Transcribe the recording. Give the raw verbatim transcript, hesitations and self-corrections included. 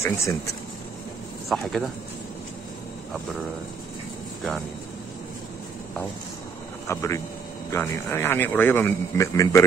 تسعين سنت، صح كده؟ أبرجاني أو أبرجاني، يعني قريبة من من.